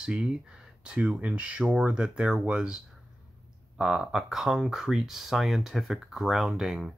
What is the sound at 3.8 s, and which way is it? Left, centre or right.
Speech, centre.